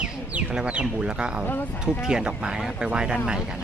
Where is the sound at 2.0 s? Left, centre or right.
Centre.